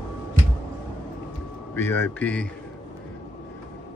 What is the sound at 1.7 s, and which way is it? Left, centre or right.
Speech, centre.